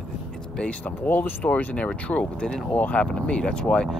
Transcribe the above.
It's based on all the stories in there are true, but they didn't all happen to me. That's why